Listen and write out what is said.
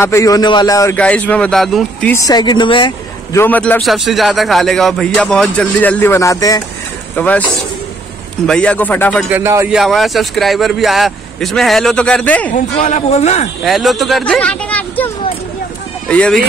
पे ही होने वाला है। और गाइस मैं बता दूं 30 सेकंड में जो मतलब सबसे ज्यादा खा लेगा, और भैया बहुत जल्दी जल्दी बनाते हैं, तो बस भैया को फटाफट करना। और ये हमारा सब्सक्राइबर भी आया, इसमें हेलो तो कर दे, वाला बोलना, हेलो तो कर दे। ये भी।